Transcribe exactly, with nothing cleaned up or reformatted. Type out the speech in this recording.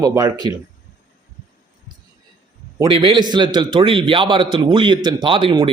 வாழ்க்கையிலும், உடைய வேலை ஸ்தலத்தில், தொழில் வியாபாரத்தில், ஊழியத்தின் பாதையில் உடைய.